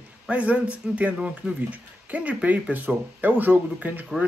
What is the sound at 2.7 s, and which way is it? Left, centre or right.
Speech, right.